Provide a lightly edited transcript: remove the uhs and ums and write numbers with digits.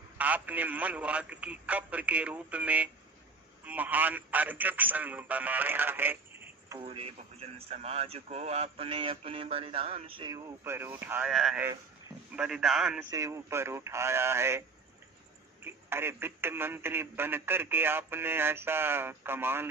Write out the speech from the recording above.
आपने मनुवाद की कब्र के रूप में महान अर्जक संघ बनाया है। पूरे बहुजन समाज को आपने अपने बलिदान से ऊपर उठाया है, बलिदान से ऊपर उठाया है। कि अरे वित्त मंत्री बन कर के आपने ऐसा कमाल।